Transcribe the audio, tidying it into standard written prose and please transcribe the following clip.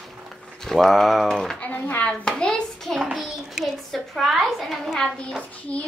Wow. And then we have this Kindi Kids Surprise. And then we have these cute.